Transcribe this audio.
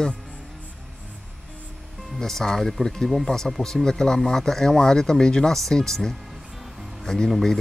Dessa área por aqui, vamos passar por cima daquela mata. É uma área também de nascentes, né? Ali no meio.